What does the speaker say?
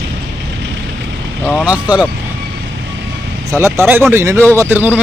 ഓണ സ്ഥലം തറയിക്കൊണ്ട് ഇനി ഒരു 100-200.